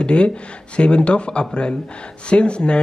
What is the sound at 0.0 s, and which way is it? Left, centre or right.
Speech, left.